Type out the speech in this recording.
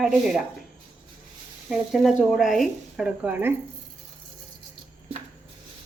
കടുകിടാം. വെളിച്ചെണ്ണ ചൂടായി കിടക്കുവാണ്.